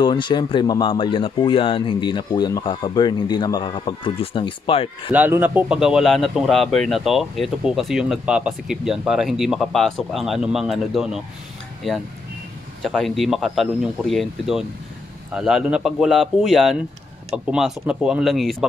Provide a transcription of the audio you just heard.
Doon, syempre mamamalya na po yan, hindi na po yan makaka-burn, hindi na makakapag-produce ng spark. Lalo na po pag wala na tong rubber na to, ito po kasi yung nagpapasikip dyan para hindi makapasok ang anumang ano doon, no? Ayan. Tsaka hindi makatalon yung kuryente doon. Lalo na pag wala po yan, pag pumasok na po ang langis,